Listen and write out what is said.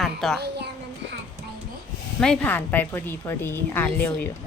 อ่านต่อ แม่ยามันผ่านไปไหม ไม่ผ่านไปพอดีพอดีอ่านเร็วอยู่